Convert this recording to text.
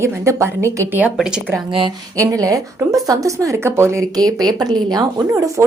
வந்து பரணி கெட்டியா பிடிச்சுக்கிறாங்க. என்னல ரொம்ப சந்தோஷமா இருக்க போல இருக்கே, பேப்பர்லாம் உன்னோட